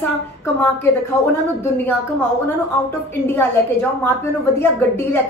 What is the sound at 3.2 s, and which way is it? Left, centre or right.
Speech, centre.